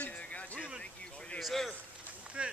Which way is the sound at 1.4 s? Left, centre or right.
Centre.